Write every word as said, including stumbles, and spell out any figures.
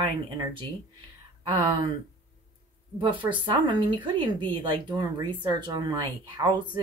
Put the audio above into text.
Energy. Um, but for some, I mean, you could even be like doing research on like houses.